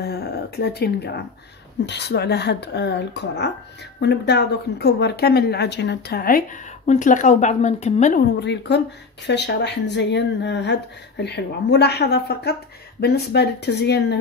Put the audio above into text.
30 غرام. نتحصلوا على هاد الكره. ونبدا دوك نكور كامل العجينة تاعي، ونتلاقاو بعد ما نكمل ونوري لكم كيفاش راح نزين هاد الحلوة. ملاحظة فقط بالنسبة للتزيين.